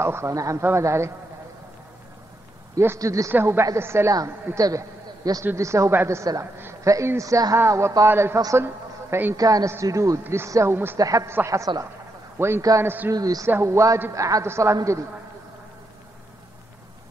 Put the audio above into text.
أخرى. نعم، فماذا عليه؟ يسجد للسهو بعد السلام. انتبه، يسجد للسهو بعد السلام. فإن سهى وطال الفصل، فإن كان السجود للسهو مستحب صح الصلاة، وإن كان السجود للسهو واجب أعاد الصلاة من جديد.